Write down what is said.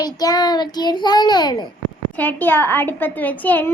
കഴിക്കാൻ പറ്റിയൊരു സാധനമാണ്. ചട്ടി അടുപ്പത്ത് വെച്ച് എണ്ണ.